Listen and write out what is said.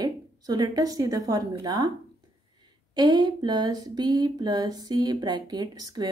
So let us see the formula. A plus B plus C bracket square.